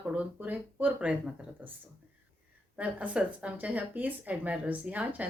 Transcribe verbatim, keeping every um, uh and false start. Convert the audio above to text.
कडून पुरेपूर प्रयत्न करत असतो. तर असंच आमच्या ह्या पीस ॲडमायरर्स ह्या चॅनल.